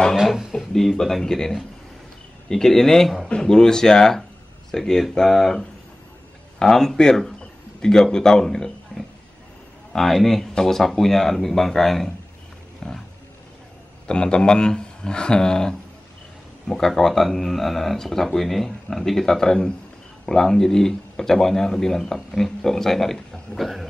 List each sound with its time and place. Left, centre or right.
0.1 s speech: centre
0.7 s speech: centre
3.3 s speech: centre
12.8 s roaring cats: centre
14.0 s speech: centre